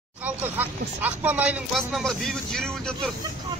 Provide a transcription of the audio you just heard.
Халқы ақпан айының басынан бастап бейбіт ереуілде тұр.